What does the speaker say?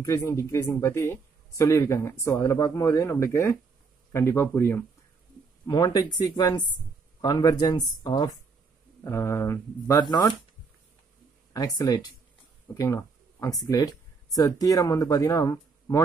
Increasing decreasing பற்றி சொல்லியிருக்காங்க. So அதில் பார்க்கும்போது நம்மளுக்கு கண்டிப்பாக புரியும். Monotonic sequence convergence of but not accelerate, ஓகேங்களா? ஆக்சிலேட். ஸோ தீரம் வந்து பார்த்தீங்கன்னா.